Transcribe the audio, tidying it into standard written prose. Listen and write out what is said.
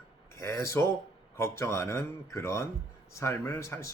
계속 걱정하는 그런 삶을 살 수.